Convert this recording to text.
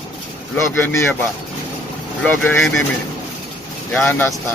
Love your neighbor. Love your enemy. You understand?